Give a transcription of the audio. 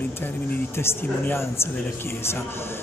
In termini di testimonianza della Chiesa.